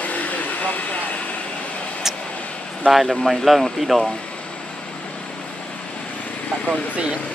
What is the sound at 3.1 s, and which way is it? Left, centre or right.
Speech, centre.